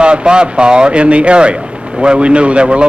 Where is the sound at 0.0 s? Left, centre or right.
Right.